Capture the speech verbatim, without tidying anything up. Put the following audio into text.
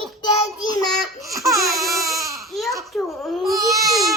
되지만 이렇게 옮길 수.